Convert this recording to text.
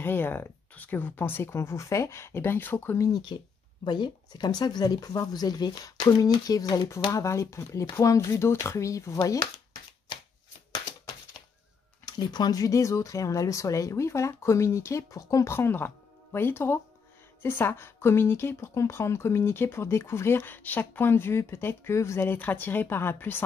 Tout ce que vous pensez qu'on vous fait, eh bien, il faut communiquer. Vous voyez, c'est comme ça que vous allez pouvoir vous élever, communiquer, vous allez pouvoir avoir les points de vue d'autrui, vous voyez? Les points de vue des autres, et on a le soleil. Oui, voilà, communiquer pour comprendre. Vous voyez, Taureau? C'est ça, communiquer pour comprendre, communiquer pour découvrir chaque point de vue. Peut-être que vous allez être attiré par un plus.